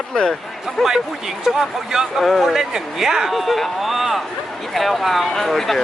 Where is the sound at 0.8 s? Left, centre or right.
Centre.